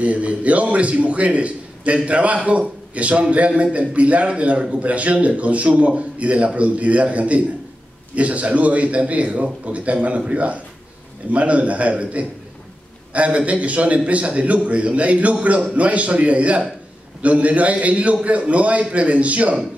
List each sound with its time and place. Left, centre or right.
0.0 s a man's voice: right